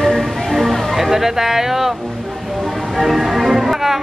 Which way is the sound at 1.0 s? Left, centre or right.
Centre.